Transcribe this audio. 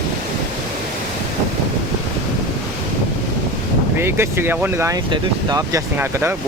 Vehicles ఎవరిని కానిస్తలేదు, stop చేస్తున్నారు కదా.